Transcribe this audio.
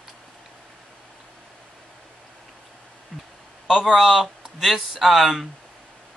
Overall, this